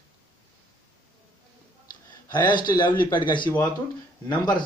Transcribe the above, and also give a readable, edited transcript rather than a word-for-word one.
ہایسٹ لیولہِ پٮ۪ٹھ گژھِ یہِ واتُن۔ نمبر۔